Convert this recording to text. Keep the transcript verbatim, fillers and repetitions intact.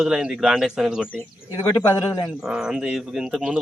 రోజులైంది గ్రాండెక్స్ అనేది కొట్టి? ఇది కొట్టి పది రోజులైంది. ఆ, అందు ఇంతకు ముందు.